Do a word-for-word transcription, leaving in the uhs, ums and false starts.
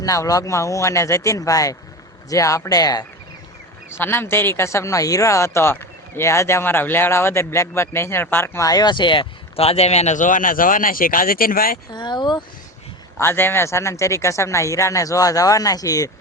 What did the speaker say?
ના વ્લોગમાં હું અને જતીનભાઈ, જે આપણે સનમ તેરી કસમનો હીરો હતો, એ આજે અમારા વેળાવદર black buck national પાર્કમાં આવ્યો છે. તો આજે અમે એને જોવાના જવાના છીએ. કા જતીનભાઈ? હા. આજે અમે સનમ તેરી કસમના હીરાને જોવા જવાના છીએ.